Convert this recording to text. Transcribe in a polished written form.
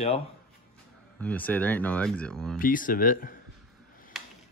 I'm gonna say there ain't no exit one. Piece of it.